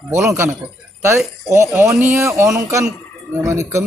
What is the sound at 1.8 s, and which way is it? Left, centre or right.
Speech, right.